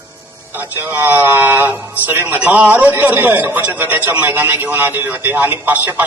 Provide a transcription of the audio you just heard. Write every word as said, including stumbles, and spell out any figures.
आजच्या अं, सभेमध्ये हा आरोप करतोय. बचत गटाच्या महिलांना घेऊन आलेले होते आणि पाचशे.